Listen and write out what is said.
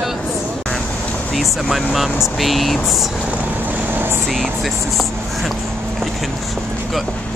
And these are my mum's beads, seeds. This is, you can, got.